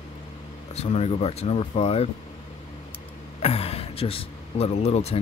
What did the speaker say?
So I'm going to go back to number 5. Just let a little tension.